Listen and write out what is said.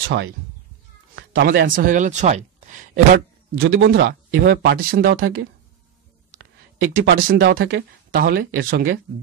6। তো আমাদের অ্যান্সার হয়ে গেল 6। এবার যদি বন্ধুরা এভাবে পার্টিশন দেওয়া থাকে, একটি পার্টিশন দেওয়া থাকে, তাহলে এর সঙ্গে